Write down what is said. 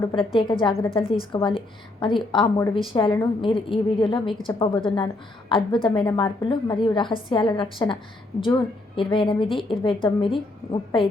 ప్రత్యేక జాగ్రత్తలు తీసుకోవాలి. మరియు ఆ మూడు విషయాలను మీరు ఈ వీడియోలో మీకు చెప్పబోతున్నాను. అద్భుతమైన మార్పులు మరియు రహస్యాల రక్షణ. జూన్ 28, 29, 30.